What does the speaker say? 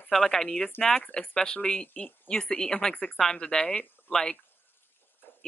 I felt like I needed snacks, especially used to eating like 6 times a day. Like,